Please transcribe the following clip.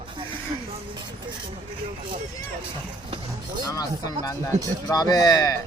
Amazsın benden Cesur abi.